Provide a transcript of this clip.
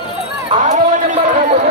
6వ నెంబర్.